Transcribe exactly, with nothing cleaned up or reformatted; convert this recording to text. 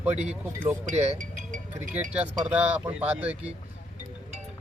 कबड्डी ही खूप लोकप्रिय आहे. क्रिकेटच्या स्पर्धा आपण पाहतोय की.